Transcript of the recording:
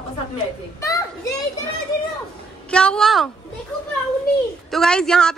साथ में आए थे। क्या हुआ? देखो ब्राउनी। तो गाइज यहाँ।